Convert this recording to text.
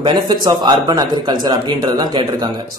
Benefits of urban agriculture அப்படின்றது தான் கேட்டிருக்காங்க.